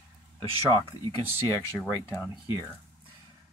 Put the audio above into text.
The shock that you can see actually right down here.